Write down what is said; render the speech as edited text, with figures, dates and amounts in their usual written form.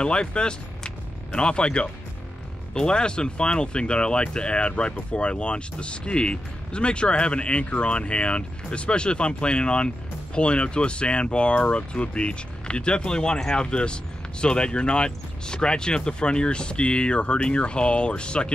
LifeVest, and off I go. The last and final thing that I like to add right before I launch the ski is make sure I have an anchor on hand, especially if I'm planning on pulling up to a sandbar or up to a beach. You definitely want to have this so that you're not scratching up the front of your ski or hurting your hull or sucking